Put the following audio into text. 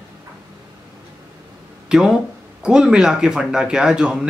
क्यों? कुल मिला के फंडा क्या है, जो हमने